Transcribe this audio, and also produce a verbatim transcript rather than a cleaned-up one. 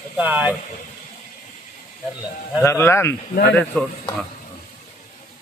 काय? धरला न? अरे सोड. हा.